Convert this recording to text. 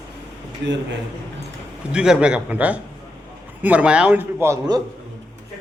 పృథ్వీ గారి మేకప్ కంట. మరి మా ఆమె నుంచి పోదు ఇప్పుడు.